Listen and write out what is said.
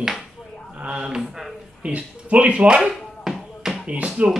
He's fully flighted. He's still